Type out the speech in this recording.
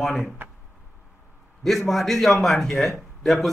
Morning. This young man here, the